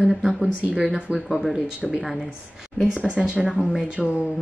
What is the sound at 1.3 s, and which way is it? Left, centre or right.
Speech, centre.